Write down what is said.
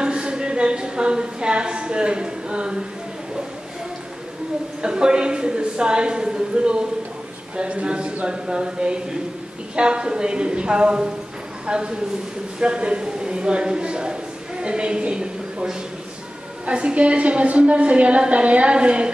Sundar then took on the task of, according to the size of the little Jagannath Subhadra Baladev, he calculated how to construct it in a larger size and maintain the proportions. Así que Syamasundar se dio a la tarea de